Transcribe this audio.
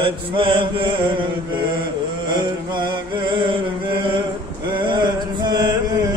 Etme bülbül, ötme bülbül, ötme.